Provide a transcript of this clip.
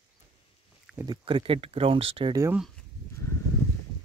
ఇది cricket ground stadium.